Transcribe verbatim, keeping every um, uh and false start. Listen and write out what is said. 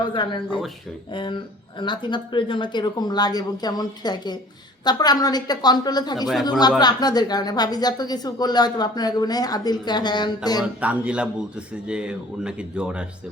জানেন যে অবশ্যই। এম, নাতি নাতনির জন্য কিরকম লাগে এবং কেমন থাকে। তারপর আমরা অনেকটা কন্ট্রোলে থাকি তারপর এখন আবার- শুধুমাত্র আপনাদের কারণে। ভাবি যত কিছু করলে হয়তো আপনারা বলবেন, "এই আদিল কা হ্যান ত্যান।" তারপর তানজিলা বলতেছে যে ওর নাকি জ্বর আসছে।